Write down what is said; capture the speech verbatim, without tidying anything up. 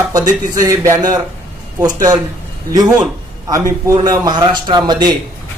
पद्धतीचं हे banner poster लिहून आम्ही पूर्ण महाराष्ट्रामध्ये.